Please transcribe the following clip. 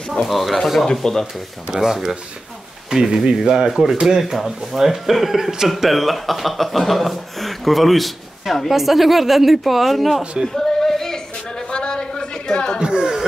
Oh, grazie. Pagati un po' d'acqua nel campo. Grazie, grazie. Vivi, vivi, vai, corri, corri nel campo, vai. Saltella. Come fa Luis? Qua stanno guardando i porno. Sì. Non hai mai visto delle banane così grandi?